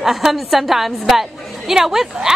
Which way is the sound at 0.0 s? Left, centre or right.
Centre.